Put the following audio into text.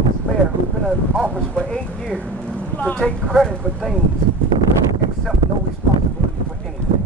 This mayor who's been in office for 8 years to take credit for things, accept no responsibility for anything.